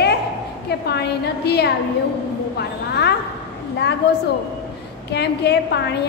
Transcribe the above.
કે પાણી નથી આવ્યું એવું બૂમો પાડવા લાગો છો, કેમ કે પાણી.